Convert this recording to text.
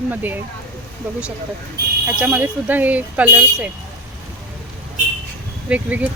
मध्ये आहे, बघू शकता. ह्याच्यामध्ये सुद्धा हे कलर्स आहेत वेगवेगळे.